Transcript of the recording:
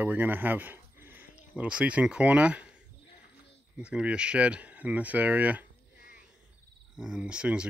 We're going to have a little seating corner. There's going to be a shed in this area, and as soon as the